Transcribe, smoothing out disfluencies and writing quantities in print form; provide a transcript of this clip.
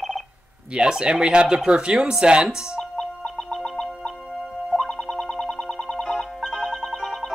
Yes, and we have the perfume scent.